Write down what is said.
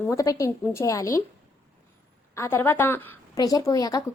మూత పెట్టి ఉంచేయాలి. ఆ తర్వాత ప్రెషర్ పోయాక.